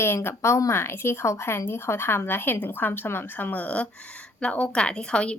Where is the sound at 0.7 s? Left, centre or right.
Left.